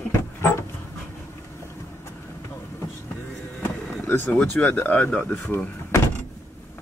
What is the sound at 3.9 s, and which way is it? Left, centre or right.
Vehicle, left.